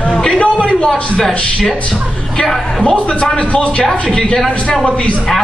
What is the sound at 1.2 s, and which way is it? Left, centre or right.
Speech, centre.